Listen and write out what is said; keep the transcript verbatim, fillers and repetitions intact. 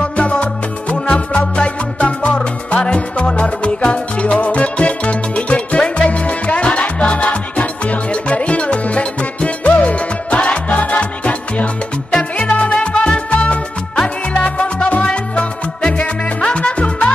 Rondador, una flauta y un tambor para entonar mi canción. Y en Cuenca y Cuscán, para entonar mi canción, el cariño de su gente. ¡Uh! Para entonar mi canción. Te pido de corazón, águila con todo eso, de que me mandas un